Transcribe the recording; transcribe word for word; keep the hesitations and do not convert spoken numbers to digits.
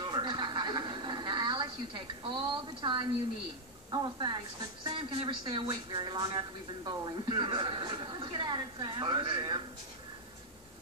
Now, Alice, you take all the time you need. Oh, well, thanks, but Sam can never stay awake very long after we've been bowling. Let's get at it, Sam. Okay. Sam.